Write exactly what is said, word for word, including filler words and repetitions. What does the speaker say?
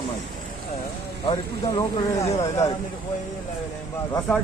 அவர் இப்படி தான் லோக்கல் வேலை செய்கிறார் எல்லாருக்கும். ரசாக்.